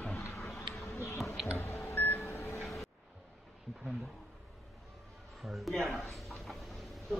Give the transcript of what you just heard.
심플한데?